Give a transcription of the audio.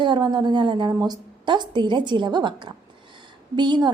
Curve എന്ന് പറഞ്ഞാൽ എന്താണ്? മൊത്ത സ്ഥിര ചിലവ് വക്രം. ബി എന്ന്.